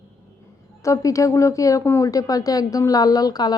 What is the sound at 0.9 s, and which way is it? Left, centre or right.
A woman's voice, left.